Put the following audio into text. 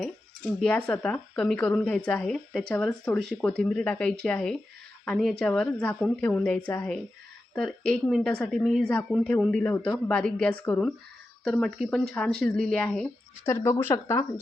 Gas आता कमी करून घ्यायचा आहे. त्याच्यावरच थोडीशी कोथिंबीर टाकायची आहे आणि याच्यावर झाकून ठेवून द्यायचं आहे. तर 1 मिनटासाठी मी झाकून ठेवून दिलं होतं बारीक गॅस करून. तर मटकी पण छान शिजलेली आहे. तर बघू शकता.